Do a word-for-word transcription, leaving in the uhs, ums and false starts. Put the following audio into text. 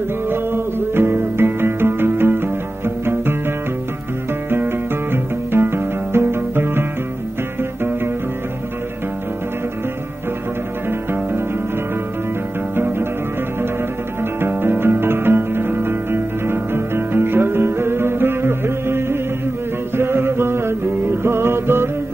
شل روحي وشغلني خاطر.